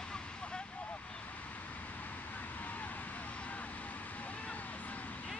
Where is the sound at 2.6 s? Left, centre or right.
Left.